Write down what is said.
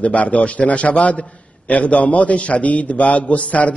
برداشته نشود، اقدامات شدید و گسترده.